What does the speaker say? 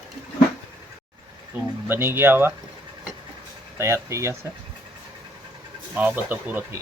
તો બની ગયા, હવે તૈયાર થઈ ગયા છે. માવો બધો પૂરો થઈ.